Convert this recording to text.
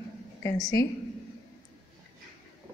You can see.